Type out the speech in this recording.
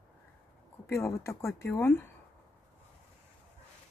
Купила вот такой пион.